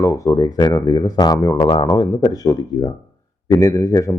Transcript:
Zodiac സൈനോ എന്തെങ്കിലും സാമ്യമുള്ളതാണോ എന്ന് പരിശോധിക്കുക. പിന്നെ ഇതിന് ശേഷം.